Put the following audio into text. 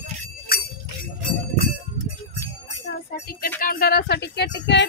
ଆସ, ଆସ, ticket counter ଆସ, ଟିକେଟ, ଟିକେଟ।